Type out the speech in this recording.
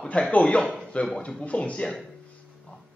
不太够用，所以我就不奉献了。